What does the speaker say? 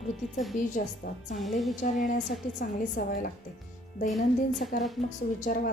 कृतीचं बीज असतात. चांगले विचार येण्यासाठी चांगली सवय लागते. दैनंदिन सकारात्मक सुविचार.